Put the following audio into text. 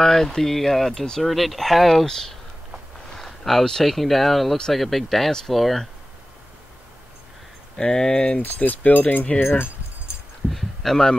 The deserted house I was taking down. It looks like a big dance floor. And this building here. And my